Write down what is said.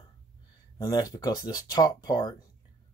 And that's because this top part